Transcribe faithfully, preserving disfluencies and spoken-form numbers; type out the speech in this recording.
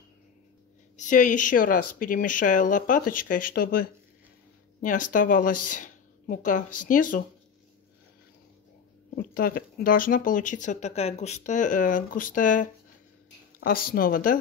Все еще раз перемешаю лопаточкой, чтобы не оставалась мука снизу. Вот так должна получиться вот такая густая, э, густая основа, да?